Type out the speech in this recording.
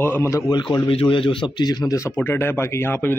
मतलब oil cold भी जो है जो सब चीज़ इसमें सपोर्टेड है। बाकी यहाँ पे भी।